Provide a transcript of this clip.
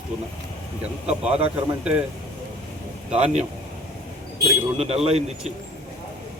ఎంత బాధాకరమంటే ధాన్యం ఇప్పటికి 2 నెలలు అయింది ఇచ్చి.